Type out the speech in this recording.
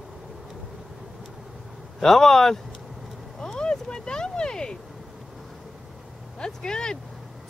Come on. Oh, it went that way. That's good.